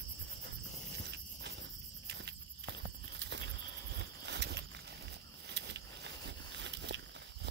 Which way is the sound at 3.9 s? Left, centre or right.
Right.